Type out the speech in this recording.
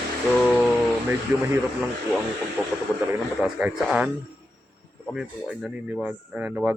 So, medyo mahirap lang po ang pagpapatupad talaga ng batas kahit saan. So, kami po ay nananawagan.